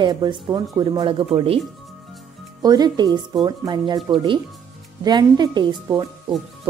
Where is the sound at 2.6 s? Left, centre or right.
Centre.